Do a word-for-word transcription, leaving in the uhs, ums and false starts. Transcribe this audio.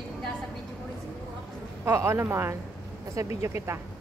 Nasa video ko rin siguro ako. Oo naman. Nasa video kita.